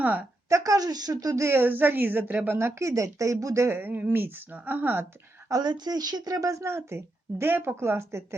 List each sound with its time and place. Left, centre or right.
0.0 s a woman's voice: right
0.4 s speech: right
1.5 s a woman's voice: right
5.5 s a woman's voice: right